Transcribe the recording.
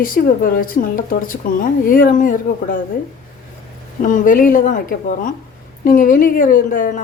Tissue paper வச்சு நல்லா தொடச்சிக்கோங்க. ஈரமே இருக்கக்கூடாது. நம்ம வெளியில் தான் வைக்க போகிறோம். நீங்கள் வினிகர் இந்த நான்